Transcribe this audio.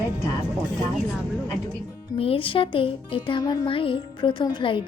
মেয়ের সাথে এটা আমার মায়ের প্রথম ফ্লাইট।